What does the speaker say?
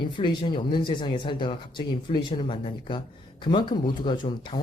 인플레이션이 없는 세상에 살다가 갑자기 인플레이션을 만나니까 그만큼 모두가 좀